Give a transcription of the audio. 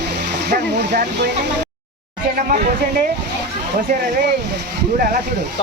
ఒకసారి 3 సార్లు పోయింది. పోసేయండి అమ్మా, పోసేయండి. పోసారు. అదే చూడు, అలా చూడు.